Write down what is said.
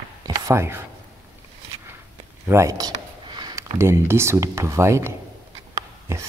A 5, right? Then this would provide a